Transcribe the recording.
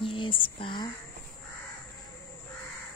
Yes ba.